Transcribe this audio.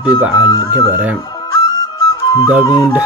በዓል ገበረ። ዳግም እውን።